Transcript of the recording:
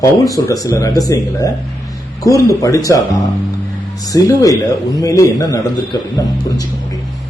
பவுல் சொல்ற சில ரகசியங்களை கூர்ந்து படிச்சாதான் சிலுவையில உண்மையிலே என்ன நடந்திருக்கு அப்படின்னு நம்ம புரிஞ்சுக்க முடியும்.